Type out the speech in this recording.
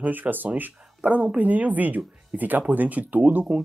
Notificações para não perder nenhum vídeo e ficar por dentro de todo o conteúdo.